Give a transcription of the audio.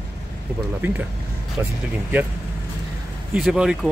O para la finca, fácil de limpiar. Y se fabricó.